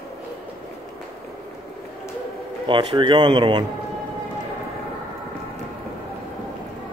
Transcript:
Watch where you're going, little one.